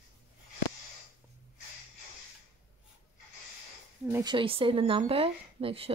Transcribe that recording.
Make sure you say the number. Make sure.